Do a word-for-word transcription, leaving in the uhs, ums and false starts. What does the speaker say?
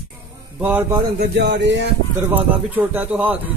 बार बार अंदर जा रहे हैं, दरवाजा भी छोटा है तो हाथ।